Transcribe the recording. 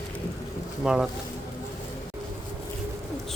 Bharat.